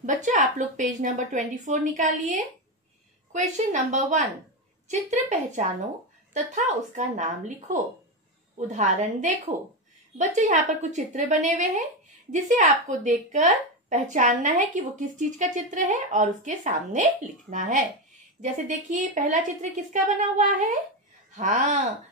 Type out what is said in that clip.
बच्चों, आप लोग पेज नंबर 24 निकालिए। क्वेश्चन नंबर 1, चित्र पहचानो तथा उसका नाम लिखो। उदाहरण देखो। बच्चों, यहाँ पर कुछ चित्र बने हुए हैं जिसे आपको देखकर पहचानना है कि वो किस चीज का चित्र है और उसके सामने लिखना है। जैसे देखिए, पहला चित्र किसका बना हुआ है? हाँ,